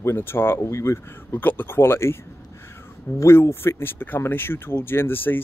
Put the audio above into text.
Win a title. We've got the quality. Will fitness become an issue towards the end of the season?